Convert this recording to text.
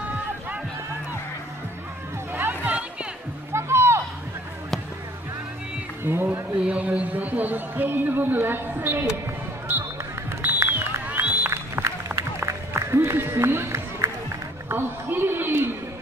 Oké jongens, dat was het einde van de wedstrijd. Goed gespeeld. Als iedereen.